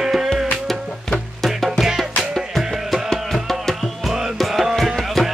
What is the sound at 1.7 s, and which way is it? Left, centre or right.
Music, centre.